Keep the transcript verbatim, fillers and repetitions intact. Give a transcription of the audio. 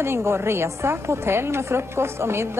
Ingår resa, hotell med frukost och middag.